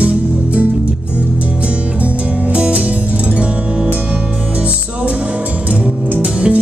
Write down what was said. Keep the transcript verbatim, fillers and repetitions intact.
So.